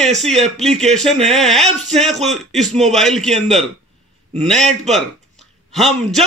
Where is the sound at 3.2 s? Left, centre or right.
Centre.